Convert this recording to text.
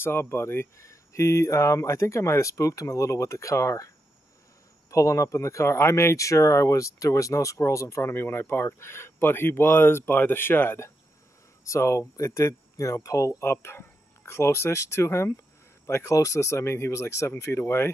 Saw Buddy. He, I think I might have spooked him a little with the car. Pulling up in the car. I made sure there was no squirrels in front of me when I parked, but he was by the shed. So it did, you know, pull up closest to him. By closest, I mean he was like 7 feet away.